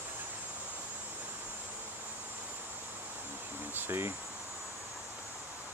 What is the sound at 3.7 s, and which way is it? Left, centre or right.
Insect, right.